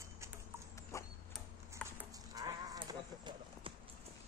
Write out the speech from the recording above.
Ah,